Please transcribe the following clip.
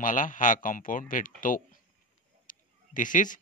तुम्हाला हा कंपाऊंड भेटतो. This is.